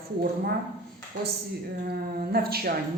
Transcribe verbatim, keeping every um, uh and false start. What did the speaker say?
Форма ось, е, навчання.